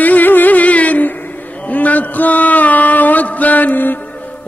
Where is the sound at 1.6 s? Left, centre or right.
Left.